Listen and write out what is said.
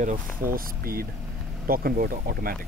Get a 4-speed torque converter automatic.